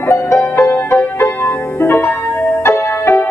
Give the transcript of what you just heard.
(no speech)